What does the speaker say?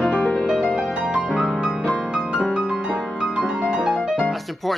That's important.